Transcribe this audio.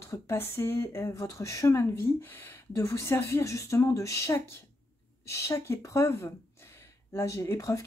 Passé, votre chemin de vie, de vous servir justement de chaque épreuve. Là, j'ai épreuve.